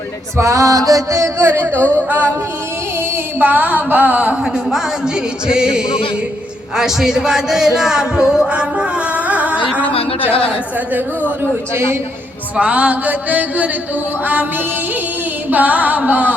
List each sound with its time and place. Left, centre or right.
0.3 s music: right
1.5 s a sound: right
1.8 s a sound: left
3.3 s music: right
4.5 s speech: centre
11.7 s a man's voice: right
12.5 s music: right
15.4 s music: right